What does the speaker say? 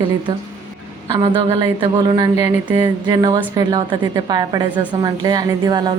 इथं आम्हा दोघाला इथं बोलून आणले आणि ते जे नवस फेडला होता तिथे पाया पडायचं असं म्हटले आणि दिवा लावला.